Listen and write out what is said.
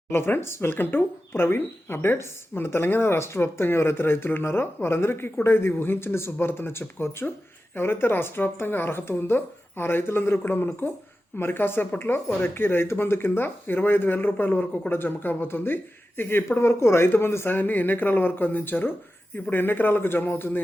Hello friends, welcome to Praveen updates. మన తెలంగాణ రాష్ట్ర వ్యాప్తంగా ఎవరైతే రైతులు ఉన్నారో వారందరికీ కూడా ఇది ఊహించని శుభార్తని చెప్పుకోవచ్చు. ఎవరైతే రాష్ట్ర వ్యాప్తంగా అర్హత ఉందో ఆ రైతులందరూ కూడా మనకు మరి కాసేపట్లో వారికి రైతు బంధు కింద 25,000 రూపాయల వరకు కూడా జమ కాబోతుంది. ఇక ఇప్పటి వరకు రైతు బంధు సాయాన్ని ఎన్ని ఎకరాల వరకు అందించారు, ఇప్పుడు ఎన్ని ఎకరాలకు జమ అవుతుంది?